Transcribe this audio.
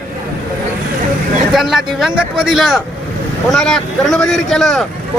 की त्यांना दिव्यांगत्व दिलं, कोणाला कर्णबधीर केलं.